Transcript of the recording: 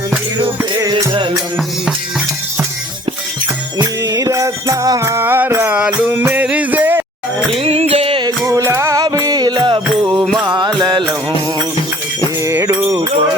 నిరుపేదలం. నీ రత్నహారాలు మెరిసే ఇంజే గులాబీల పూమాలలం ఏడు.